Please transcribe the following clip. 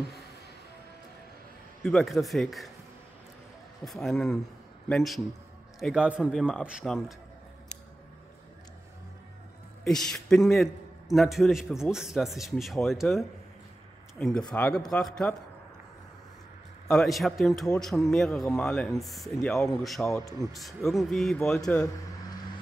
Übergriffig auf einen Menschen, egal von wem er abstammt. Ich bin mir natürlich bewusst, dass ich mich heute in Gefahr gebracht habe, aber ich habe dem Tod schon mehrere Male in die Augen geschaut und irgendwie wollte